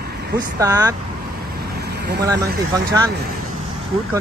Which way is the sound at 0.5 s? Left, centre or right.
Centre.